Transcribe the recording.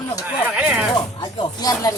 Oh, ajo, kiar lan.